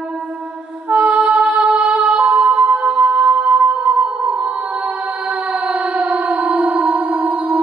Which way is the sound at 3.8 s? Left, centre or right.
Right.